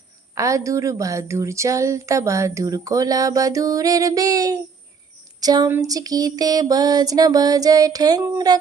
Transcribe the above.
আদুর বাদুর চালতা বাদুর কলা বাদুরের বে, চামচিকিতে বাজনা বাজায় ঠ্যাংরা।